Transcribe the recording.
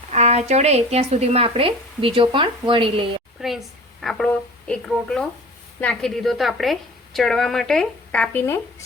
આ ચડે ત્યાં સુધીમાં આપણે બીજો પણ વણી લઈએ. ફ્રેન્ડ્સ, આપણો એક રોટલો નાખી દીધો તો આપણે ચડવા માટે કાપીને.